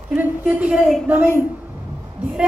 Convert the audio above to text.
किनभने त्यतिखेर एकदमै धेरै।